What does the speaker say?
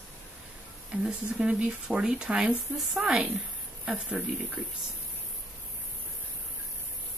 And this is going to be 40 times the sine of 30 degrees.